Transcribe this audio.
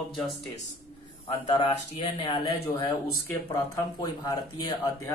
Justice, अंतर्राष्ट्रीय न्यायालय जो है उसके प्रथम कोई भारतीय अध्यक्ष।